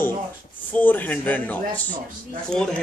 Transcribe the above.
400 knots. 400.